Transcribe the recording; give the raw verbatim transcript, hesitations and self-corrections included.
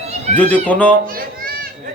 যদি কোনো।